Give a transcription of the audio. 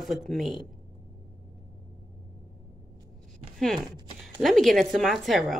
With me. Let me get into my tarot.